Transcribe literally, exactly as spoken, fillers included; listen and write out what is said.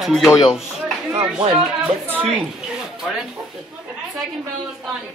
Two yo-yos. Not one, but two. Second bell is done.